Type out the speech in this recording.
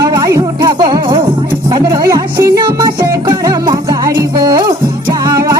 উঠাবো, ভাদ্র আশ্বিন মাসে করম গাড়িব। যাওয়া।